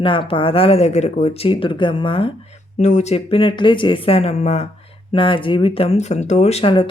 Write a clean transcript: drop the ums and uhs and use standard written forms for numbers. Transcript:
నా పాదాల దగ్గరకు వచ్చి, దుర్గమ్మ, నువ్వు చెప్పినట్లే చేశానమ్మా. నా జీవితం సంతోషాలతో.